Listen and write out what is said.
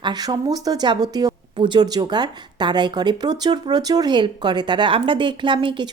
আর সমস্ত যাবতীয় পুজোর জোগাড় তারাই করে, প্রচুর প্রচুর হেল্প করে তারা। আমরা দেখলামই কিছু।